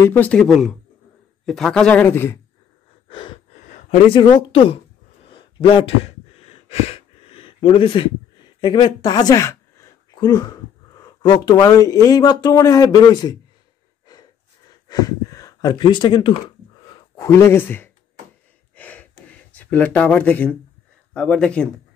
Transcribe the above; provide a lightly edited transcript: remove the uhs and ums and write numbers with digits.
এই পাশ থেকে পড়লো, এই ফাঁকা জায়গাটা থেকে। আর এই যে রক্ত, ব্লাড, মনে হচ্ছে একেবারে তাজা কোনো রক্ত, মানে এই মাত্র মনে হয় বেরোইছে। আর ফ্রিজটা কিন্তু খুলে গেছে। প্লেটটা আবার দেখেন, আবার দেখেন।